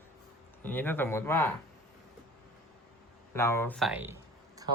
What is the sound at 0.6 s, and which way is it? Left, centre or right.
Speech, centre.